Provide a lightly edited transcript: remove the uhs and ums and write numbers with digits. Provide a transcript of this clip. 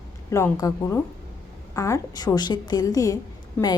লঙ্কা গুঁড়ো আর সর্ষের তেল দিয়ে।